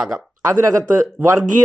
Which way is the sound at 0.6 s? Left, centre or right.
Right.